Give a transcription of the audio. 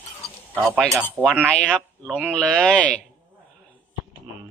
ต่อไปก็ขั่วในครับ ลงเลย